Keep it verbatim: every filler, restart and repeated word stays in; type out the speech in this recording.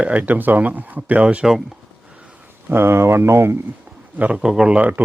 ഐറ്റംസാണ്. അത്യാവശ്യം ആ, വണ്ണവും ഇറക്കമൊക്കെ ഉള്ള.